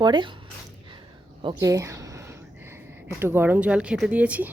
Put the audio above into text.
পরে ওকে একটু গরম জল খেতে দিয়েছি।